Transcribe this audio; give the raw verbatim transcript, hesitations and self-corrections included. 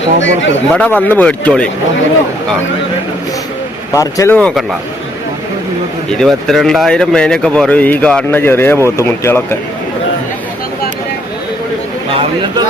ഇവിടെ വന്ന് മേടിച്ചോളി. ആ, പറച്ചില് നോക്കണ്ട. ഇരുപത്തിരണ്ടായിരം മേനൊക്കെ പറയും ഈ കാണുന്ന ചെറിയ പോത്തും കുട്ടികളൊക്കെ.